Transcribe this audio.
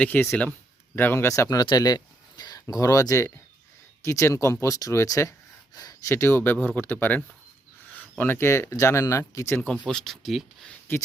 দেখিয়েছিলাম ড্রাগন গাছে আপনারা চাইলে ঘরোয়া যে কিচেন কম্পোস্ট রয়েছে সেটিও ব্যবহার করতে পারেন। অনেকে জানেন না কিচেন কম্পোস্ট কি।